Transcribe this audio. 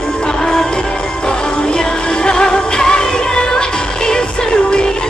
Falling for your love, hey you. 입술 위에.